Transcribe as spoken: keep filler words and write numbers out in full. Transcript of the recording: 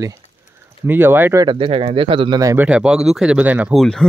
નીચે white white જ દેખાય, કાંઈ દેખાતું જ નથી. બેઠા પગ દુખે છે બધાના ફૂલ.